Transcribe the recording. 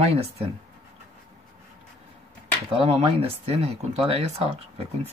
Minus 10، فطالما minus 10 هيكون طالع يسار، فيكون.